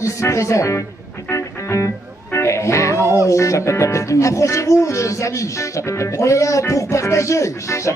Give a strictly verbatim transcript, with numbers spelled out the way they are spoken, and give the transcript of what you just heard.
Ici présent. Approchez-vous, les amis. On est là pour partager.